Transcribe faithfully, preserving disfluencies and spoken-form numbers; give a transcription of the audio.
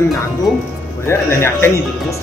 من عندهم وبدأنا نعتني بالمصحف.